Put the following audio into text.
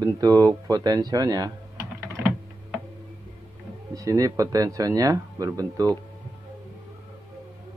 Bentuk potensionya. Di sini potensionya berbentuk.